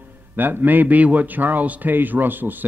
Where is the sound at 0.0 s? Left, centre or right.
Right.